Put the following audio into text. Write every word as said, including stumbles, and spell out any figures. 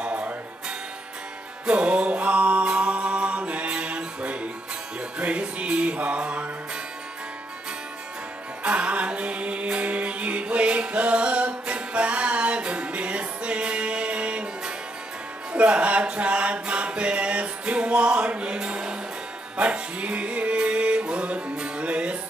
Heart. Go on and break your crazy heart. I knew you'd wake up and find her missing. I tried my best to warn you, but you wouldn't listen.